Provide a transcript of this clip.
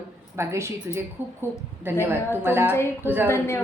भाग्यश्री, तुझे खूप खूप धन्यवाद. धन्यवाद. तुम्हाला तुमचेही खूप तुझा धन्यवाद.